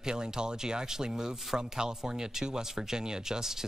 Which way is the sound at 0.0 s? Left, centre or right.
Right.